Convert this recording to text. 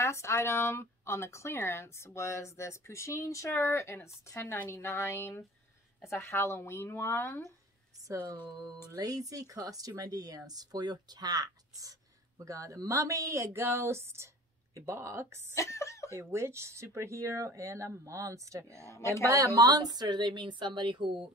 Last item on the clearance was this Pusheen shirt, and it's $10.99. It's a Halloween one. So, lazy costume ideas for your cat. We got a mummy, a ghost, a box, a witch, superhero, and a monster. Yeah, and by a monster, they mean somebody who